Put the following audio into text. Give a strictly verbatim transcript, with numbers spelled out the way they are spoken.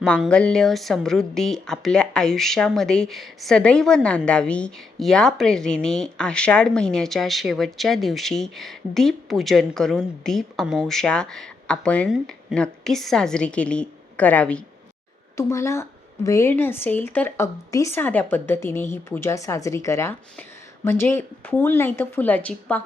मांगल्य समृद्धी आपल्या आयुष्यामध्ये सदैव नांदावी या प्रेरणेने आषाढ महिन्याच्या शेवटच्या दिवशी दीपपूजन करून दीप अमावस्या आपण नक्कीच साजरी केली करावी. तुम्हाला वेळ नसेल तर अगदी साध्या पद्धतीने ही पूजा साजरी करा. म्हणजे फूल नाही तर फुलाची पाक.